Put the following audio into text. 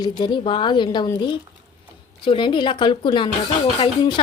బాగా ఎండ ఉంది చూడండి. ఇలా కలుపుకున్నాను కదా, ఒక 5 నిమిషాలు.